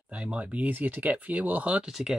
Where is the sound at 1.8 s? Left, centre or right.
Centre.